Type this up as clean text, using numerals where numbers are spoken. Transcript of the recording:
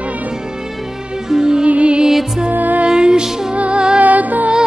你怎舍得？